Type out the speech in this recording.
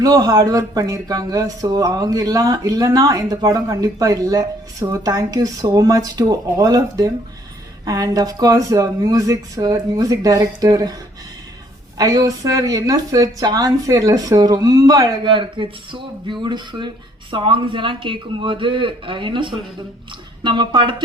இவ்வளோ hard work பண்ணியிருக்காங்க. So அவங்க எல்லாம் இல்லைன்னா இந்த படம் கண்டிப்பாக இல்லை. So thank you so much to all of them and of course music sir, music director. ஐயோ சார், என்ன சார், சான்ஸே இல்லை சார். ரொம்ப அழகாக இருக்குது. It's so beautiful. Songs எல்லாம் கேட்கும்போது என்ன சொல்கிறது, நம்ம படத்துல.